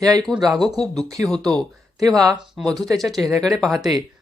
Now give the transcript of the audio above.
हे ऐकून राघव खूप दुःखी होतो. तेव्हा मधू त्याच्या चेहऱ्याकडे पाहते.